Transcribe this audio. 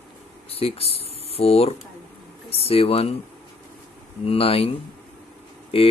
6479.